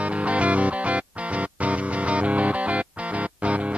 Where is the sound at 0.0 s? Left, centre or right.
Right.